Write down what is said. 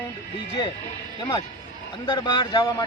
DJ તેમજ અંદર બહાર જવા માટે.